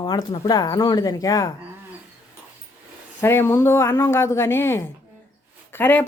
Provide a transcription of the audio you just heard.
వాడుతున్నప్పుడు అన్నం వండేదానికా? సరే, ముందు అన్నం కాదు కానీ కరే.